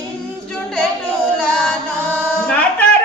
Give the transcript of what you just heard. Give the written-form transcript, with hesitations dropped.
చుటెటులనో. నట.